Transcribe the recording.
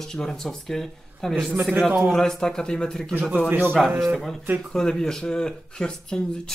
Lorentzowskiej. Tam jest sygnatura jest taka tej metryki, że to nie ogarniesz tego. Tylko lepiej, wiesz, Herstein.